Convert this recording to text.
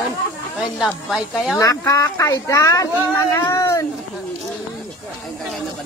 Ay, labay kayo. Nakakaidan, imanan.